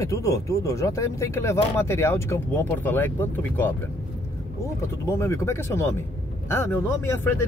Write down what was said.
Tudo, tudo. O JM tem que levar o material de Campo Bom a Porto Alegre. Quanto tu me cobra? Opa, tudo bom, meu amigo? Como é que é seu nome? Ah, meu nome é Frederico.